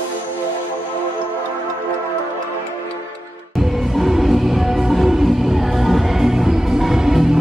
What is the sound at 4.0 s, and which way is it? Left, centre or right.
Music, centre.